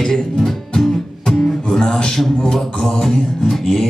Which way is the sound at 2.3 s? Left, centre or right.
Left.